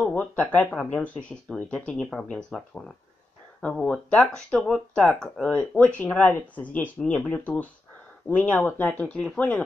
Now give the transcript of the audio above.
Вот такая проблема существует. Это не проблема смартфона. Вот, так что вот так. Очень нравится здесь мне Bluetooth. У меня вот на этом телефоне.